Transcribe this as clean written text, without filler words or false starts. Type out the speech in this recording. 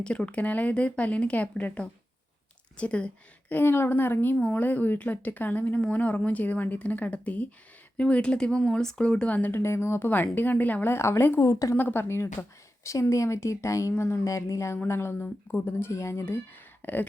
എനിക്ക് root canal ചെയ്ത് പല്ലിന് ക്യാപ്പ് ഇടുക കേട്ടോ ചെയ്തത്. ഞങ്ങൾ അവിടെ നിന്ന് ഇറങ്ങി. മോള് വീട്ടിലൊറ്റക്കാണ്. പിന്നെ മോൻ ഉറങ്ങുകയും ചെയ്ത് വണ്ടിയിൽ തന്നെ കിടത്തി. പിന്നെ വീട്ടിലെത്തിയപ്പോൾ മോള് സ്കൂൾ വിട്ട് വന്നിട്ടുണ്ടായിരുന്നു. അപ്പോൾ വണ്ടി കണ്ടില്ല. അവളെയും കൂട്ടണം എന്നൊക്കെ പറഞ്ഞു കേട്ടോ. പക്ഷെ എന്ത് ചെയ്യാൻ പറ്റി, ടൈമൊന്നും ഉണ്ടായിരുന്നില്ല. അതുകൊണ്ട് ഞങ്ങളൊന്നും കൂട്ടൊന്നും ചെയ്യാഞ്ഞത്.